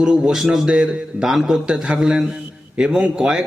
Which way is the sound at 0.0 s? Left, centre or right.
Centre.